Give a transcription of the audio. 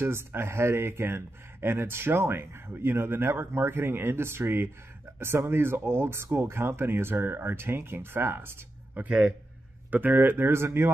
Just a headache, and it's showing. You know, the network marketing industry, some of these old school companies are tanking fast, okay? But there's a new